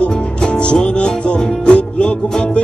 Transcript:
Suona to, good luck, my.